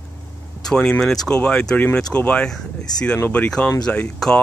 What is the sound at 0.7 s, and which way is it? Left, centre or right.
Speech, centre.